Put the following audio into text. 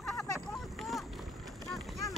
HP ku maksudku. Nah,